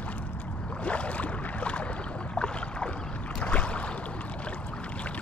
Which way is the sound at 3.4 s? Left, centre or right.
Left.